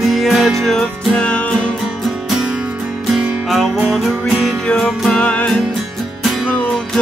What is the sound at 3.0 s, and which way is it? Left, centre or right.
Music, centre.